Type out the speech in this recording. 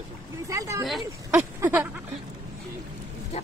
Griselda.